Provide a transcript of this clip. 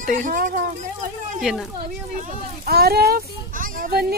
ये ना। आरव।